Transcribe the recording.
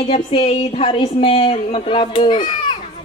जब से इधर इसमें मतलब।